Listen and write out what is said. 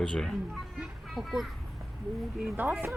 그지? 벚꽃 목이 나왔으면.